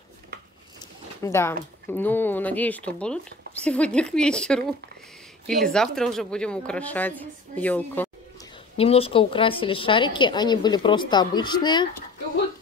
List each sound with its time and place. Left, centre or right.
1.2 s a woman's voice: centre
8.7 s a woman's voice: left